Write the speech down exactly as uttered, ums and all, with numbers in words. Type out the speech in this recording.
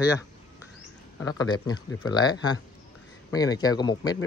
Thấy chưa? Nó rất là đẹp nha, đẹp về lá ha. Mấy cái này cao có một mét.